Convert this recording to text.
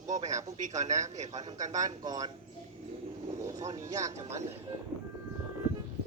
โบไปหาปุ๊กปิ๊กก่อนนะพี่เอกขอทำการบ้านก่อน โอ้โหข้อนี้ยากจะมัดเลย